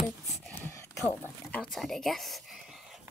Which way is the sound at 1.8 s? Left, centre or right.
Centre.